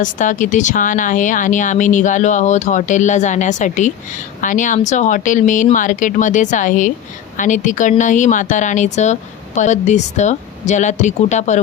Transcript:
रस्ता किती छान आहे आणि आम्ही निघालो आहोत हॉटेलला जाण्यासाठी आणि आमचं हॉटेल मेन मार्केटमध्येच आहे आणि तिकडनंही माता राणीचं पर्वत दिसतं, ज्याला त्रिकुटा पर्वत.